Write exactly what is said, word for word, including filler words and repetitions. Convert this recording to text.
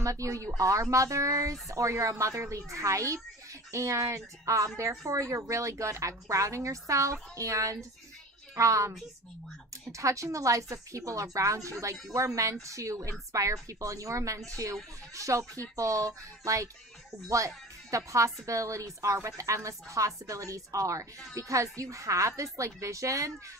Of you, you are mothers or you're a motherly type, and um, therefore you're really good at grounding yourself and um, touching the lives of people around you. Like, you are meant to inspire people and you are meant to show people like what the possibilities are, what the endless possibilities are, because you have this like vision.